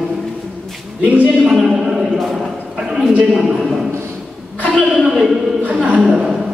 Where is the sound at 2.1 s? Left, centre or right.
Centre.